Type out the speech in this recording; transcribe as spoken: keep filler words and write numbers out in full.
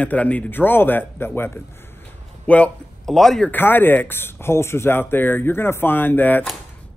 That I need to draw that, that weapon. Well, a lot of your Kydex holsters out there, you're gonna find that